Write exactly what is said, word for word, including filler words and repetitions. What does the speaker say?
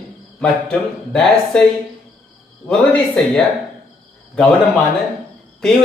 மற்றும் டேஸை உறுதி செய்ய கவனமான தீவிர.